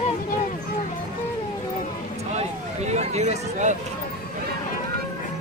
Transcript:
Hi, really want to do this as well.